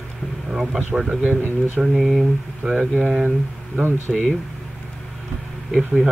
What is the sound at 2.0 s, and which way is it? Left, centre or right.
Speech, centre.